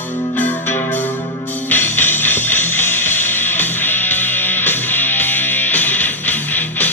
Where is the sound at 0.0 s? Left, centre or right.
Left.